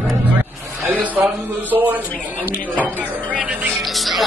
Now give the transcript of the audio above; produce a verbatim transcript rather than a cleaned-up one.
Alle spørger, nu sover.